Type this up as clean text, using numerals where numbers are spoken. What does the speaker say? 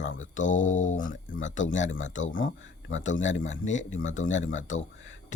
လောက်လဲ3တဲ့။ဒီမှာ3ညဒီမှာ3နော်။ဒီမှာ3ညဒီမှာ2ဒီမှာ3ညဒီမှာ3။